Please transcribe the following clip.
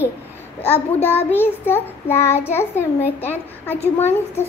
Abu Dhabi is the largest emirate and Ajman is the